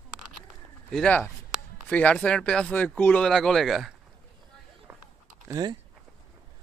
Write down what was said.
Mira, fijarse en el pedazo de culo de la colega. ¿Eh?